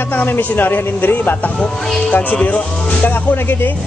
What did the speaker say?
Nga may missionary halin diri, bata ko. Kag siguro, kag ako na gid eh.